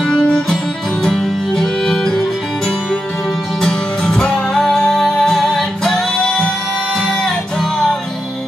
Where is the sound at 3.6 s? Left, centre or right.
Centre.